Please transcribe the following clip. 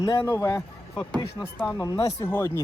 Не нове. Фактично станом на сьогодні.